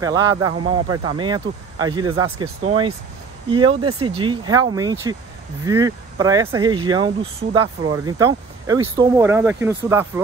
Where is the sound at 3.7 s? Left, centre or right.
Right.